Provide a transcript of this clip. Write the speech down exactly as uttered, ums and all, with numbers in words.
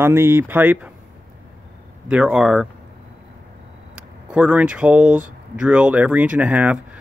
On the pipe, there are quarter inch holes drilled every inch and a half.